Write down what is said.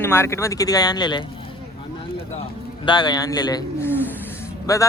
मार्केटमध्ये किती गाय आणलेले आहे? 10 गाय आणलेले आहे. बरं.